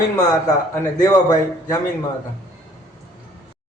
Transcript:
જામીનમાં હતા અને દેવાભાઈ જામીનમાં હતા.